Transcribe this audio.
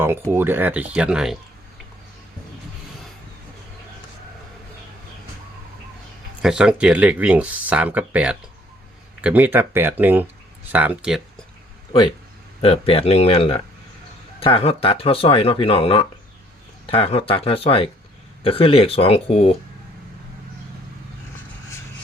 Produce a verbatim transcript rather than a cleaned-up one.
องคู่เดี๋ยวแอดจะเขียนให้ ให้สังเกตเลขวิ่งสามกับแปด ก็มีแต่แปดหนึ่งสามเจ็ด เอ้ยเออแปดหนึ่งแม่นล่ะ ถ้าเขาตัดเขาซอยเนาะพี่น้องเนาะ ถ้าเขาตัดเขาซอย ก็คือเลขสองคู่